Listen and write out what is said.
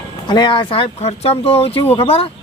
અને આ સાહેબ, ખર્ચામાં તો કેવું ખબર?